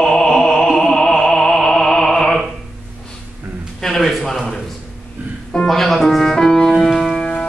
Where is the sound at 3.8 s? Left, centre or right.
Centre.